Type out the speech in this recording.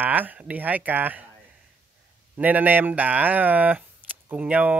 Đi hái cà nên anh em đã cùng nhau.